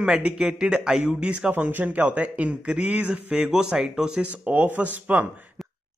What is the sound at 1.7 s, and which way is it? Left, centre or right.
A man's voice, right.